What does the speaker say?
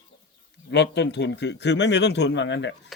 ลดต้นทุนคือไม่มีต้นทุนว่างั้นเถอะ